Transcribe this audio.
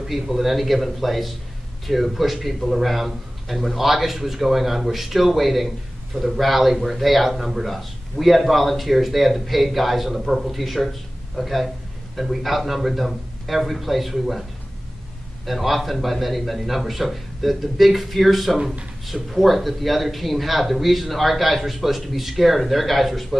People at any given place to push people around. And when August was going on, we're still waiting for the rally where they outnumbered us. We had volunteers, they had the paid guys in the purple t-shirts, okay? And we outnumbered them every place we went, and often by many, many numbers. So the big fearsome support that the other team had, the reason our guys were supposed to be scared and their guys were supposed